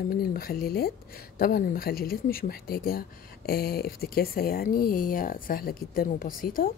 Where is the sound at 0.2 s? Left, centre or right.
Left.